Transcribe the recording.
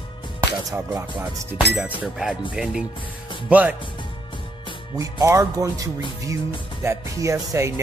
That's how Glock likes to do. That's their patent pending. But we are going to review that PSA.